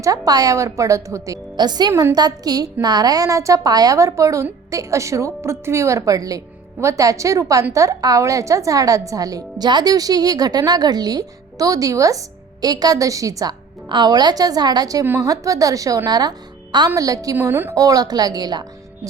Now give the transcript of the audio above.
पायावर पडत होते. असे म्हणतात की नारायणाच्या पायावर पडून ते अश्रू पृथ्वीवर पडले व त्याचे रूपांतर आवळ्याच्या झाडात झाले. ज्या दिवशी ही घटना घडली तो दिवस एकादशीचा. आवळ्याच्या झाडाचे महत्त्व दर्शवणारा आमलकी म्हणून ओळखला गेला.